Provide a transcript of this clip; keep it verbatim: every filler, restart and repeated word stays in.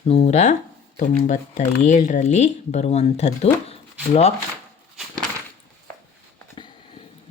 ನೂರ ತೊಂಬತ್ತ ಏಳರಲ್ಲಿ ಬರುವಂಥದ್ದು ಬ್ಲಾಕ್.